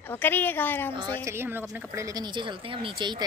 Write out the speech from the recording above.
वो करिएगा आराम से। और चलिए हम लोग अपने कपड़े लेके नीचे चलते हैं, अब नीचे ही।